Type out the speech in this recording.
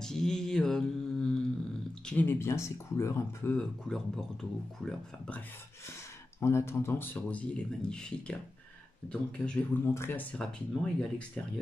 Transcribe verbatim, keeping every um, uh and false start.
Dit euh, qu'il aimait bien ces couleurs, un peu euh, couleur bordeaux, couleur, enfin bref. En attendant, ce rosier, il est magnifique. Donc je vais vous le montrer assez rapidement. Il est à l'extérieur.